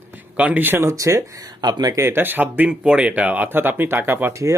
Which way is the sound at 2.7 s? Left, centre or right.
Centre.